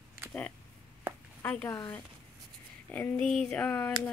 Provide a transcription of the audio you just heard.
that I got. And these are